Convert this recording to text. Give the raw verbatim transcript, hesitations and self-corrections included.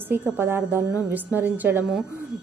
పదార్థాలను విస్మరించడము.